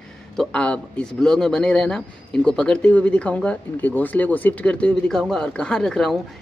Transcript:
तो आप इस ब्लॉग में बने रहना, इनको पकड़ते हुए भी दिखाऊंगा, इनके घोंसले को शिफ्ट करते हुए भी दिखाऊंगा और कहाँ रख रहा हूँ।